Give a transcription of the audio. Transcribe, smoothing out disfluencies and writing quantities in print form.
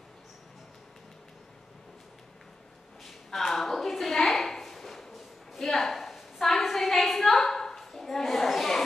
Okay children. Your song is very nice, no? Yes.